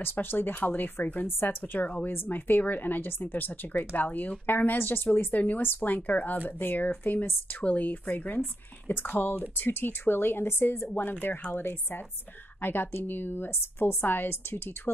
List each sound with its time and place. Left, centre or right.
0.0 s speech: left
11.0 s speech: left